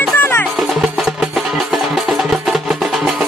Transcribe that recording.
चालू आहे.